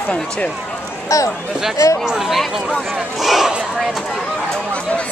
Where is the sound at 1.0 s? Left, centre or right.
Left.